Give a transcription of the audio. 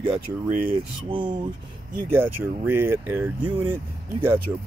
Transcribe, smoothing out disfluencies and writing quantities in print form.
You got your red swoosh, you got your red air unit, you got your